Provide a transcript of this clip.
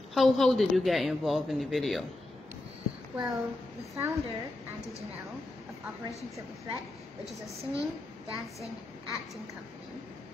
How did you get involved in the video? Well, the founder, Auntie Janelle, of Operation Triple Threat, which is a singing, dancing, acting company,